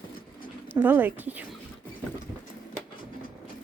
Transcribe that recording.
Великий.